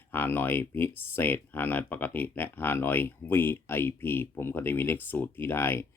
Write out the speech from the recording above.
ฮานอยพิเศษฮานอยปกติและฮานอย VIP ผมก็ได้มีเลขสูตรที่ได้